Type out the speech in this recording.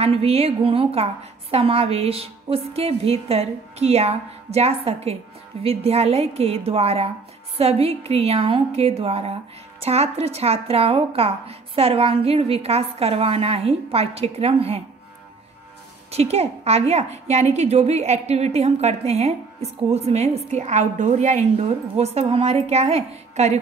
मानवीय गुणों का समावेश उसके भीतर किया जा सके। विद्यालय के द्वारा सभी क्रियाओं के द्वारा छात्र छात्राओं का सर्वांगीण विकास करवाना ही पाठ्यक्रम है। ठीक है, आ गया। यानी कि जो भी एक्टिविटी हम करते हैं स्कूल्स में, उसके आउटडोर या इंडोर, वो सब हमारे क्या है,